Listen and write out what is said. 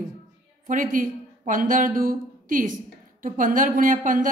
ફરીથી 15 દુ 30, તો 15 ગુણ્યા 15.